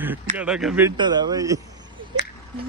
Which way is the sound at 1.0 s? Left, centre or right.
Centre.